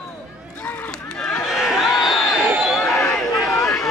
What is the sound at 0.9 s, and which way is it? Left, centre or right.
Run, centre.